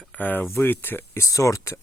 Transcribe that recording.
Вид і сорт.